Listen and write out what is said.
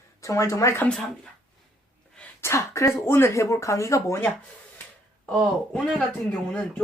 정말 정말 감사합니다. 자, 그래서 오늘 해볼 강의가 뭐냐? 오늘 같은 경우는.